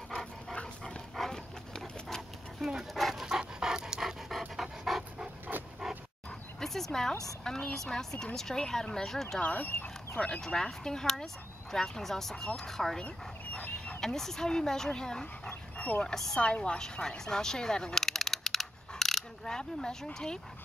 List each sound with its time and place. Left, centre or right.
0.1 s dog: centre
2.9 s pant: centre
6.6 s bow-wow: centre
7.7 s speech: centre
9.4 s a woman's voice: left
10.4 s speech: centre
13.0 s goose: left
14.0 s speech: centre
16.3 s a woman's voice: left
16.8 s a sound: centre